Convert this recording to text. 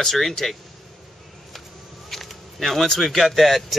Intake. Now once we've got that